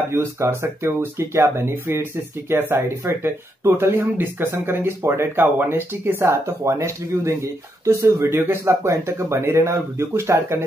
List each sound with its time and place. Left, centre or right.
0.1 s speech: right